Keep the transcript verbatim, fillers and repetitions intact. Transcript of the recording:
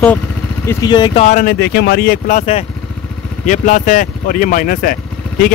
तो इसकी जो एक तार है देखें हमारी, एक प्लस है, ये प्लस है और ये माइनस है, ठीक है।